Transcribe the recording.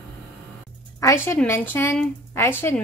I should mention